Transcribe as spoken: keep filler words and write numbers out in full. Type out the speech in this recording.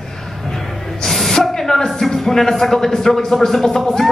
Sucking on a soup spoon and a suckle into sterling silver, simple, supple, super.